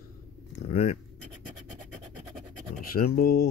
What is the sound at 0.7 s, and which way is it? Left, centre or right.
Speech, left.